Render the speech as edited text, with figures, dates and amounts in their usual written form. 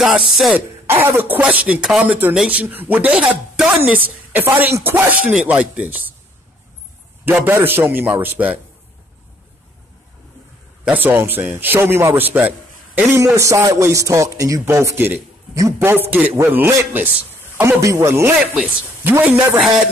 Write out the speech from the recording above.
I said, I have a question, Commenter Nation. Would they have done this if I didn't question it like this? Y'all better show me my respect. That's all I'm saying. Show me my respect. Any more sideways talk and you both get it. You both get it. Relentless. I'm going to be relentless. You ain't never had